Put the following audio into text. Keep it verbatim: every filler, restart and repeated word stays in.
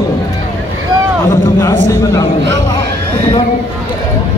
حضرتكم يا عسلي.